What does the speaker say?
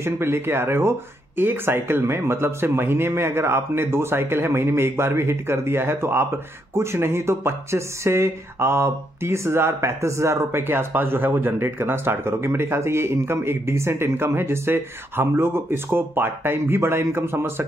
पे लेके आ रहे हो एक साइकिल में, मतलब से महीने में अगर आपने 2 साइकिल है, महीने में एक बार भी हिट कर दिया है तो आप कुछ नहीं तो 25 से 30,000 35,000 रुपए के आसपास जो है वो जनरेट करना स्टार्ट करोगे। मेरे ख्याल से ये इनकम एक डिसेंट इनकम है जिससे हम लोग इसको पार्ट टाइम भी बड़ा इनकम समझ सकते।